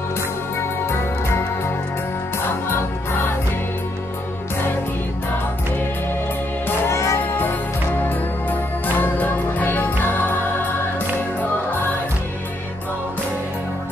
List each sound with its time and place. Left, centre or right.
6.9 s music: left
8.5 s music: left